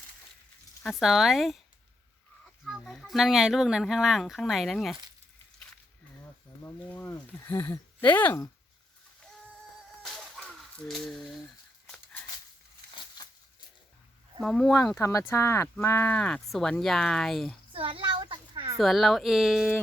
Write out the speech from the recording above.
อาซอย นั่นไงลูกนั้นข้างล่างข้างในนั่นไง อ๋อสวนมะม่วง ดึง เออ มะม่วงธรรมชาติมาก สวนยาย สวนเราต่างหาก สวนเราเอง